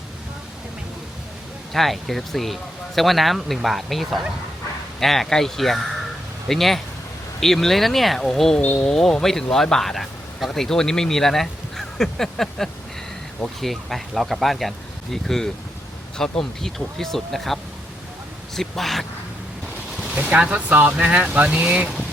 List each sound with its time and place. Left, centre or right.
1.7 s speech: centre
20.3 s speech: centre